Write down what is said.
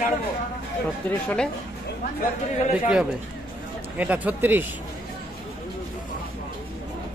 36 হলে বিক্রি হবে। এটা 36।